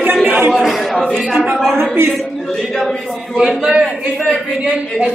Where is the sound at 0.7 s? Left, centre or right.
Centre.